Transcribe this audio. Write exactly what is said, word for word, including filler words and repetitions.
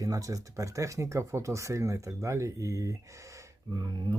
Іначе тепер техніка фотосильна і так далі. І ну,